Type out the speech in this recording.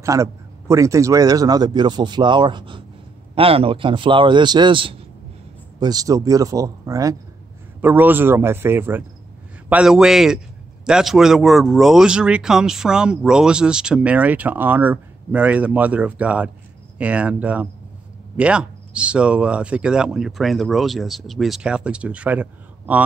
Kind of putting things away. There's another beautiful flower. I don't know what kind of flower this is, but it's still beautiful, right? But roses are my favorite. By the way, that's where the word rosary comes from, roses to Mary, to honor Mary, the Mother of God. And so think of that when you're praying the rosary, as we as Catholics do. Try to